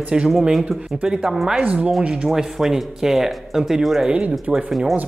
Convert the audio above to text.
Seja o momento. Então ele está mais longe de um iPhone que é anterior a ele do que o iPhone 11.